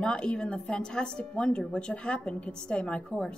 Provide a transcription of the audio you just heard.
Not even the fantastic wonder which had happened could stay my course.